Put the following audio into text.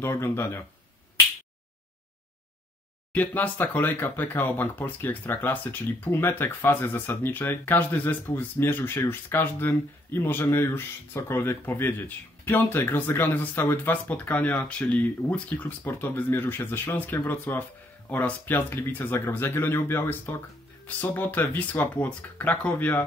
Do oglądania. 15. kolejka PKO Bank Polskiej Ekstraklasy, czyli półmetek fazy zasadniczej. Każdy zespół zmierzył się już z każdym i możemy już cokolwiek powiedzieć. W piątek rozegrane zostały dwa spotkania, czyli Łódzki Klub Sportowy zmierzył się ze Śląskiem Wrocław oraz Piast Gliwice zagrał z Jagiellonią Białystok. W sobotę Wisła Płock Cracovia.